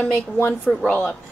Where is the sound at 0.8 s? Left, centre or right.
Left.